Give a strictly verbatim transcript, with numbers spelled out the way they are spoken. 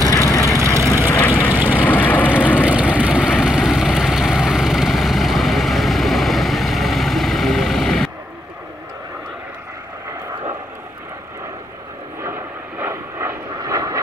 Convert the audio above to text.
(no speech)